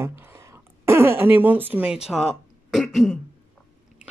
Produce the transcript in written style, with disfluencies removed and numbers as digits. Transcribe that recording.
And he wants to meet up.